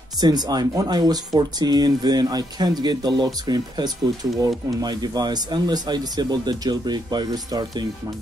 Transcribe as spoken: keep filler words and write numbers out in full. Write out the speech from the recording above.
Since I'm on i O S fourteen, then I can't get the lock screen passcode to work on my device unless I disable the jailbreak by restarting my